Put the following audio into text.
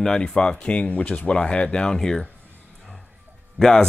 95 King, which is what I had down here. Guys,